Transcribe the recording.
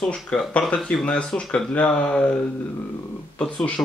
Сушка, портативная сушка для подсушивания.